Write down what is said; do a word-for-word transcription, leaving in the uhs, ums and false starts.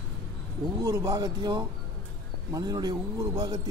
ஒவ்வொரு பாகத்தையும், மனிதனுடைய ஒவ்வொரு பாகத்தையும்.